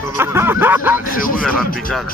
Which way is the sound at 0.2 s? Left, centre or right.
Centre.